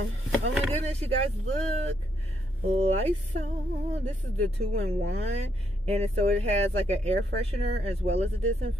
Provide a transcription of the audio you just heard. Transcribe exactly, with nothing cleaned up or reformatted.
Oh my goodness, you guys, look. Lysol. This is the two in one, and so it has like an air freshener as well as a disinfectant.